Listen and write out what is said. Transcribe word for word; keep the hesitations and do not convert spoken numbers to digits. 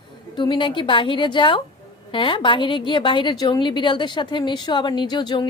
তুমি নাকি বাহিরে যাও? হ্যাঁ, বাহিরে গিয়ে বাহিরের জঙ্গলি বিড়ালদের সাথে মেশো, আবার নিজেও জঙ্গলি।